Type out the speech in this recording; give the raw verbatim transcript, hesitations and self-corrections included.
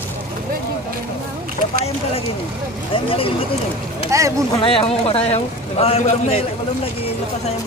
Berapa ayam lagi nih? Ayamnya lagi lima tujuh. Eh, bun. Mana ayam, mana ayam? Oh, belum lagi, belum lagi lepas ayam.